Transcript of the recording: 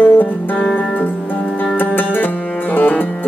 (no speech)